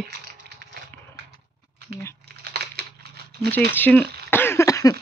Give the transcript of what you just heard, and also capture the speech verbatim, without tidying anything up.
म चाहिँ एकछिन।